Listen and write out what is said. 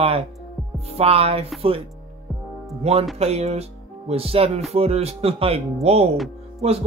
By 5'1" players with 7-footers. Like, whoa, what's